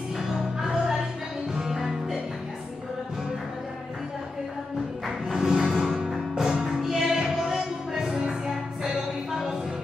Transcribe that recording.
Adora y Clementina, te viene haciendo la puerta ya a medida que camina. Y el eco de tu presencia se lo rifa los.